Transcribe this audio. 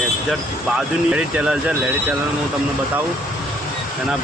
Exact બાજુની lady Taylor છે. Lady Taylor હું તમને બતાવું એના.